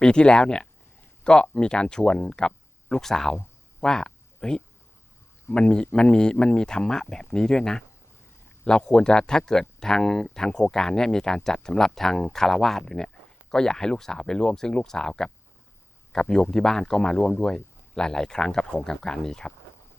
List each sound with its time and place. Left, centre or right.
0.0 s speech: centre
3.8 s a sound: centre
5.5 s speech: centre
16.3 s speech: centre